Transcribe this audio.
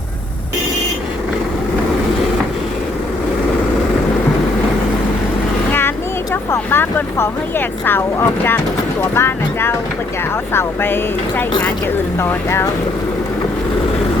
งานนี้เจ้าของบ้านเปิ้นขอหื้อแยกเสาออกจากตั๋วบ้านนะเจ้า เปิ้นจะเอาเสาไปใจ๊งานอย่างอื่นต่อเจ้า